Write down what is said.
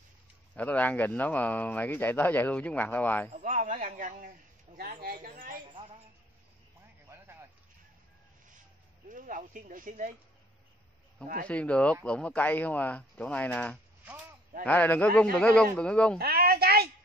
Để tao đang gình nó mà mày cứ chạy tới chạy lui trước mặt tao hoài. Có ông ở gần gần xa kìa cho nó ấy. Cứ đầu xuyên được xuyên đi. Không có xuyên được, đụng cái cây không à. Chỗ này nè. Đừng có gung, đừng có gung, đừng có gung.